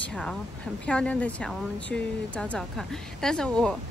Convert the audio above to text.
桥，很漂亮的桥，我们去找找看。但是我。